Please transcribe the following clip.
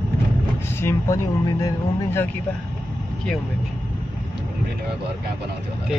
SIM पनि उम्रिँदैन, उम्रिन्छ कि बा के उम्रिन्छ? उम्रिने भए घर कहाँ बनाउँथ्यो होला।